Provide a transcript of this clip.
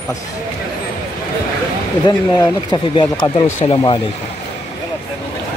إذا نكتفي بهذا القدر والسلام عليكم.